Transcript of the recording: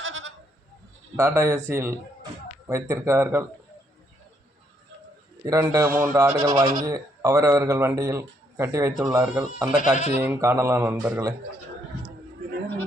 டாடா ஏசியில் வைத்திருக்கிறார்கள். 2-3 ஆடுகள் வாங்கி அவரவர்கள் வண்டியில் கட்டி வைத்துள்ளார்கள். அந்த காட்சியையும் காணலாம் நண்பர்களே.